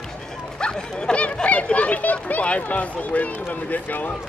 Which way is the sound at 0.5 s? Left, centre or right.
Centre.